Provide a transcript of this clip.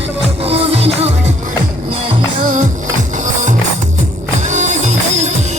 പൂവിനോട്.